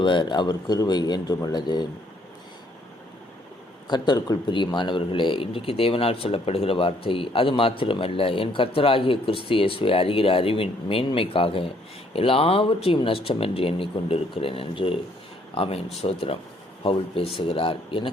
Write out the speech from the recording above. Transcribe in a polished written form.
அவர் கிருபை என்றும் உள்ளது. கர்த்தருக்குள் பிரியமானவர்களே, இன்றைக்கு தேவனால் சொல்லப்படுகிற வார்த்தை அது மாத்திரமல்ல, என் கர்த்தராகிய கிறிஸ்து இயேசுவை அறிகிற அறிவின் மேன்மைக்காக எல்லாவற்றையும் நஷ்டம் என்று எண்ணிக்கொண்டிருக்கிறேன் என்று, ஆமென், சோத்திரம், பவுல் பேசுகிறார். எனக்கு.